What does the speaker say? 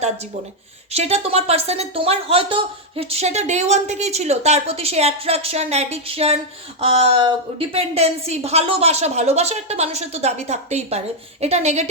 তার জীবনে। সেটা তোমার পার্সনের, তোমার হয়তো সেটা ডে ওয়ান থেকেই ছিল তার প্রতি সে attraction, addiction, dependency, ভালোবাসা। ভালোবাসা একটা মানুষের তো দাবি থাকতেই পারে, এটা নেগেটিভ।